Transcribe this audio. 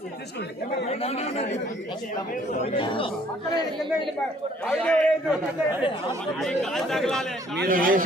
మీరు.